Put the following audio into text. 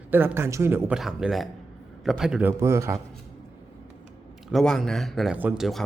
ได้รับการช่วยเหลืออุปถัมภ์เลยแหละ แล้วไพ่ The Lover ครับ ระวังนะ หลายๆคนเจอความ